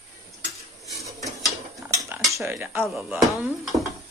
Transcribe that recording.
Hatta şöyle alalım.